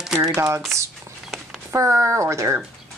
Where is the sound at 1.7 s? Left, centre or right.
Right.